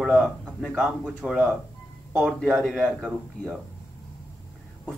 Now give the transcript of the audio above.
अपने काम को छोड़ा और दियार गैर का रुख किया। उस।